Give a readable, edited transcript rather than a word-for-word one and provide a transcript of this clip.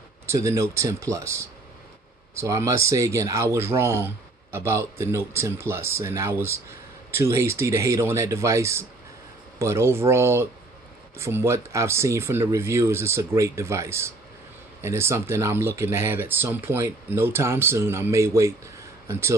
to the Note 10 Plus. So I must say again, I was wrong about the Note 10 Plus, and I was too hasty to hate on that device. But overall, from what I've seen from the reviewers, it's a great device. And it's something I'm looking to have at some point, no time soon. I may wait until